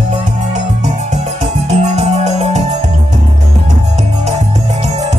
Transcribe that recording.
(no speech)